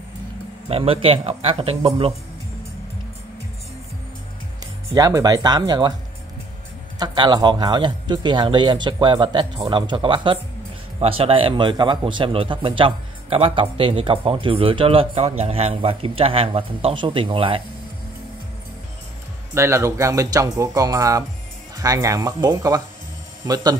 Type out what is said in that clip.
Máy mới keng, ốc ác ở trên bum luôn. Giá 17,8 nha các bác. Tất cả là hoàn hảo nha. Trước khi hàng đi em sẽ que và test hoạt động cho các bác hết. Và sau đây em mời các bác cùng xem nội thất bên trong. Các bác cọc tiền thì cọc khoảng 1,5 triệu trở lên, các bác nhận hàng và kiểm tra hàng và thanh toán số tiền còn lại. Đây là ruột gan bên trong của con 2000 Mark 4 các bác, mới tinh.